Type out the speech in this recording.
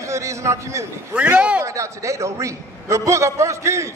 Good is in our community. Bring it on. Find out today, though. Read. The book of 1 Kings.